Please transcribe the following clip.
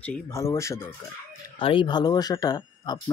ভালোবাসা দরকার, আর এই ভালোবাসাটা আপনার।